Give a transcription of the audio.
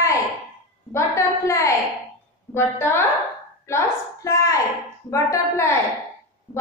Butterfly, butter plus fly, butterfly.